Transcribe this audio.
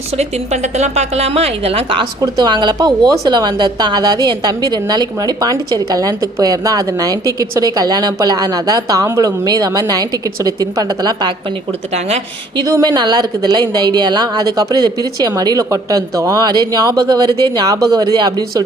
சொல்லி தின்பண்டத்தெல்லாம் பார்க்கலாமா? இதெல்லாம் காசு கொடுத்து வாங்கலப்பா, ஓசில் வந்தது தான். அதாவது என் தம்பி 2 நாளைக்கு முன்னாடி பாண்டிச்சேரி கல்யாணத்துக்கு போயிருந்தான். அது 90 கிட்ஸுடைய கல்யாணம் போல். அதனால தான் தாம்பூலமுமே இதை மாதிரி 90 கிட்ஸுடைய தின்பண்டத்தெல்லாம் பேக் பண்ணி கொடுத்துட்டாங்க. இதுவுமே நல்லா இருக்குதுல்ல இந்த ஐடியாலாம். அதுக்கப்புறம் இதை பிரித்து என் மடியில் கொட்டந்தோம். அதே ஞாபகம் வருதே ஞாபகம் வருதே அப்படின்னு சொல்லிட்டு.